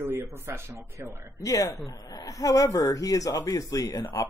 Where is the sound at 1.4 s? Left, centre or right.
Left.